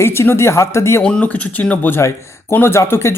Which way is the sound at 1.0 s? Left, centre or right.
Centre.